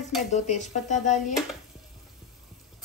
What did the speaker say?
इसमें 2 तेज़पत्ता डालिए।